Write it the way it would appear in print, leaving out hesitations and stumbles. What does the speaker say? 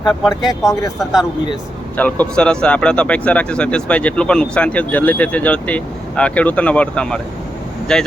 પડખે કોંગ્રેસ સરકાર ઊભી રહેશે. ચાલો, ખૂબ સરસ. આપણે તો અપેક્ષા રાખીએ સતીશભાઈ, જેટલું પણ નુકસાન થયું જલ્દીથી જલ્દી ખેડૂતોને વળતર મળે. જય.